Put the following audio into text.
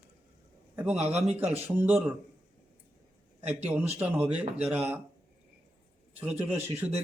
এবং আগামীকাল সুন্দর একটি অনুষ্ঠান হবে, যারা ছোট ছোট শিশুদের।